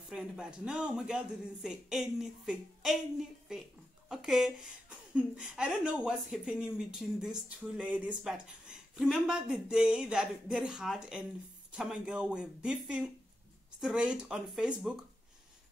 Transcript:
Friend, but no, Miguel didn't say anything, anything. Okay, I don't know what's happening between these two ladies, but remember the day that Very Hard and Charmagirl were beefing straight on Facebook?